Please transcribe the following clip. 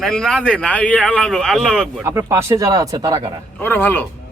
নাহলে না দে না, আল্লাহ আল্লাহ আকবার। আপনার পাশে যারা আছে তারা কারা? ওরা ভালো।